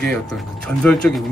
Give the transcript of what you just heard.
어떤 그 전설적인.